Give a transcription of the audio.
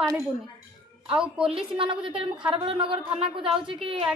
ଆଣିବୁନି। ଆଉ ପୋଲିସ ମାନଙ୍କୁ ଯେତେବେଳେ ମୁଁ ଖାରବେଳ ନଗର ଥାନାକୁ ଯାଉଛି କି।